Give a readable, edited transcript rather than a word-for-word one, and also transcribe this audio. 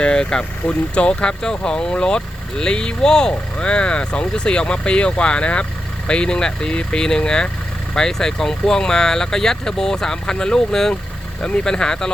จอกับคุณโจ๊กครับเจ้าของรถรีโว่2.4 ออกมาปีกว่านะครับ ปีหนึ่งแหละปีหนึ่งนะ ไปใส่กล่องพ่วงมาแล้วก็ยัดเทอร์โบ 3,000 มาลูกหนึ่งแล้วมีปัญหาตลอด